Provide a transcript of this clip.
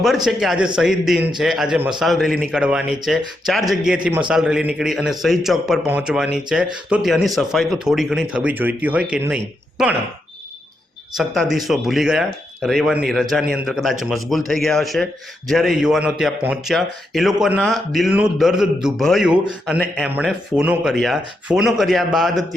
ખબર છે કે આજે શહીદ દિન છે, આજે મસાલ રેલી નીકળવાની છે, ચાર જગ્યાએથી મસાલ રેલી નીકળી અને શહીદ ચોક પર પહોંચવાની છે, તો ત્યાંની સફાઈ તો થોડી ઘણી થવી જોઈતી હોય કે નહીં? પણ સત્તાધીશો ભૂલી ગયા, રવિવારની રજાની અંદર કદાચ મશગુલ થઈ ગયા હશે. જ્યારે યુવાનો ત્યાં પહોંચ્યા, એ લોકોના દિલનું દર્દ દુભાયું અને એમણે ફોનો કર્યા. ફોનો કર્યા બાદ.